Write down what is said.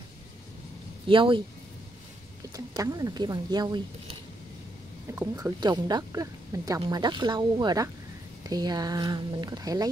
Vôi, cái trắng trắng này là kêu bằng vôi, nó cũng khử trùng đất đó. Mình trồng mà đất lâu rồi đó thì mình có thể lấy.